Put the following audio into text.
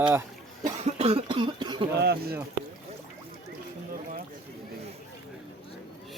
সুন্দর মাছ।